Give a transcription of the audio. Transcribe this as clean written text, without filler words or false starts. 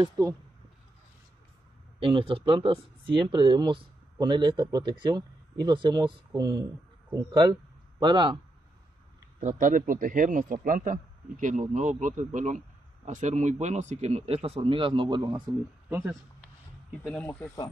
Esto en nuestras plantas siempre debemos ponerle esta protección y lo hacemos con cal para tratar de proteger nuestra planta y que los nuevos brotes vuelvan a ser muy buenos y que estas hormigas no vuelvan a subir. Entonces aquí tenemos esta.